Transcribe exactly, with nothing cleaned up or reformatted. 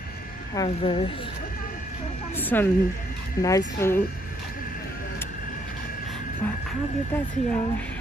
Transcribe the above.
Have uh, some nice food. But I'll get back to y'all.